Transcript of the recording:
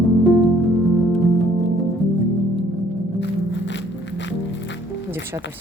Дівчата.